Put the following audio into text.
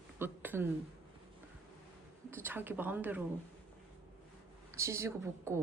무튼 자기 마음대로 지지고 볶고.